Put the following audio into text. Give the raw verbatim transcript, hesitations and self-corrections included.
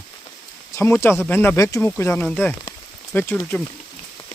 잠 못 자서 맨날 맥주 먹고 자는데 맥주를 좀.